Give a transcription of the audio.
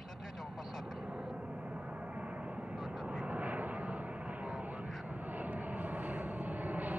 63-го посадка.